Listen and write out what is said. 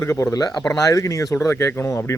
இருக்க போகிறதில்ல, அப்புறம் நான் எதுக்கு நீங்கள் சொல்கிறத கேட்கணும் அப்படின்னு.